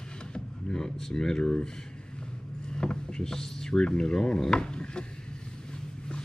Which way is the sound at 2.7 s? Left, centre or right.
Left.